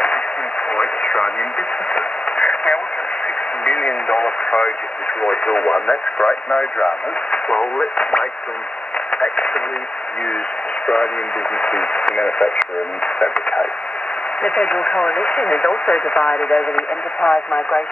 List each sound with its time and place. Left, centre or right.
0.7 s radio: centre
5.2 s speech: left
11.5 s speech: centre